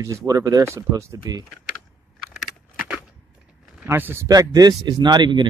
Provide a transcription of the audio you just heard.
Whatever they're supposed to be. I suspect this is not even going to